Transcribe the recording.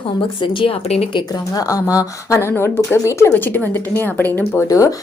Homework செஞ்சு அப்படின்னு கேட்குறாங்க. ஆமாம், ஆனால் நோட் புக்கை வீட்டில் வச்சுட்டு வந்துட்டேனே அப்படின்னு போது.